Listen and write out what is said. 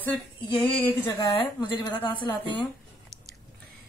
सिर्फ यही एक जगह है, मुझे नहीं पता कहाँ से लाते हैं।